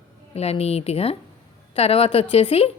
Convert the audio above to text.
ఇలా నీట్గా. తర్వాత వచ్చేసి.